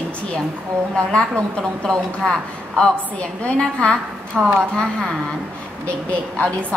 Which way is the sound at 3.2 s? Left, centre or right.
Left.